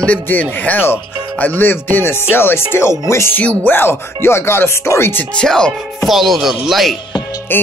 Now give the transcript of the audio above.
Lived in hell, I lived in a cell, I still wish you well. Yo, I got a story to tell. Follow the light.